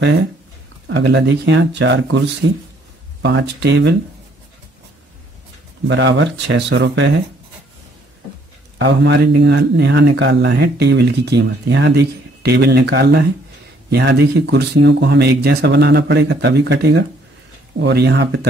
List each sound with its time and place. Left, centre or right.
0.8 s speech: right
5.9 s speech: right
8.7 s speech: right